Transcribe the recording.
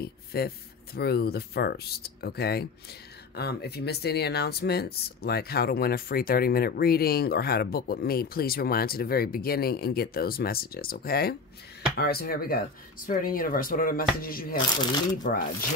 5th through the 1st, okay? If you missed any announcements, like how to win a free 30-minute reading or how to book with me, please rewind to the very beginning and get those messages, okay? All right, so here we go. Spirit and Universe, what are the messages you have for Libra,